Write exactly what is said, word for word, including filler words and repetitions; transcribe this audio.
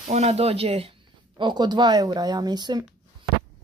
Ona dođe oko dva eura, ja mislim.